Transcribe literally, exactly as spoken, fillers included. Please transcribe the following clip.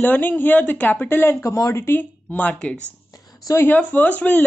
Learning here the capital and commodity markets. So here first we'll